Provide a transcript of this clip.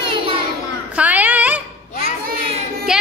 खाया है?